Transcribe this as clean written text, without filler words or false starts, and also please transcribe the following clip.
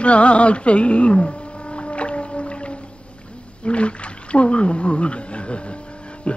ஆசை.